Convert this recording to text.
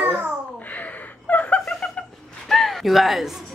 You guys,